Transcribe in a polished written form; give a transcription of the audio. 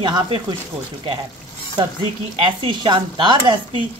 यहाँ पे खुश्क हो चुका है। सब्ज़ी की ऐसी शानदार रेसिपी।